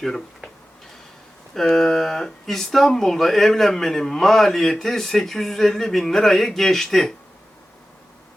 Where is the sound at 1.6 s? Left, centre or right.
Centre.